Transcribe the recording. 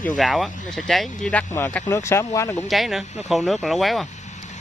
Vô gạo á nó sẽ cháy, với đất mà cắt nước sớm quá nó cũng cháy nữa, nó khô nước là nó quéo à.